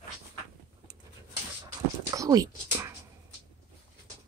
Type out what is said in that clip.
Chloe.